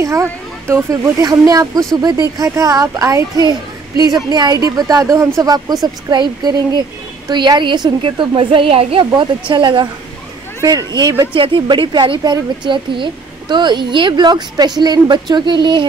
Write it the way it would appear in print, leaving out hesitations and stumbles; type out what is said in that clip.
हाँ, तो फिर बोलते हमने आपको सुबह देखा था, आप आए थे, प्लीज़ अपनी आईडी बता दो, हम सब आपको सब्सक्राइब करेंगे। तो यार ये सुन के तो मज़ा ही आ गया, बहुत अच्छा लगा। फिर यही बच्चियाँ थी, बड़ी प्यारी प्यारी बच्चियाँ थी ये। तो ये blog specially in बच्चों के लिए है।